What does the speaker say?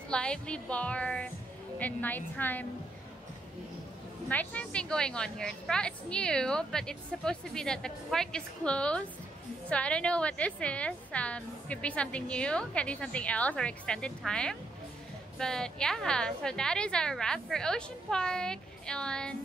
Lively bar and nighttime thing going on here. It's new, but it's supposed to be that the park is closed. So I don't know what this is. Could be something new, could be something else, or extended time. But yeah, so that is our wrap for Ocean Park on.